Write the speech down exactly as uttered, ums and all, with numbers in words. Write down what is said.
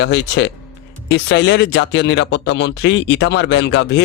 হয়েছে। ইসরায়েলের জাতীয় নিরাপত্তা মন্ত্রী ইতামার বেন গাভির।